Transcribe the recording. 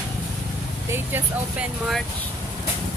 They just opened March.